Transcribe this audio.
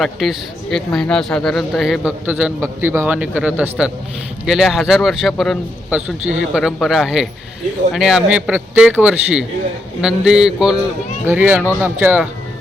Practice एक महिना साधारणतः हे भक्तजन भक्तिभावाने करत असतात. गेल्या 1000 वर्षापासूनची ही परंपरा आहे आणि आम्ही प्रत्येक वर्षी नंदी कोल घरी आणून आमच्या.